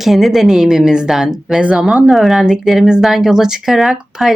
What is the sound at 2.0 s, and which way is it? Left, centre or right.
Speech, centre.